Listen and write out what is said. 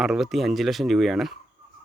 65 ലക്ഷം രൂപയാണ്.